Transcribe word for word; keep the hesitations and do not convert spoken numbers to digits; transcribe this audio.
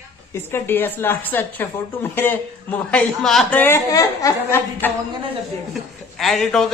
इसका D S L R से अच्छे फोटो मेरे मोबाइल में आ रहे हैं। जब एडिट होंगे ना, जब देखना। एडिट हो।